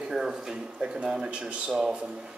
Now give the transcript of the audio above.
Care of the economics yourself and